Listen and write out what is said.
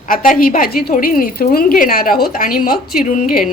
आता ही भाजी थोडी निथळून घेणार आहोत आणि मग चिरून घेणार.